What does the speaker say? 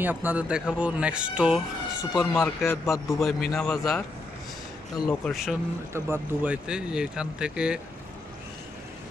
আপনাদের দেখাবো next super market বা দুবাই মিনা বাজার। এটা লোকেশন, এটা বা দুবাইতে। এখান থেকে।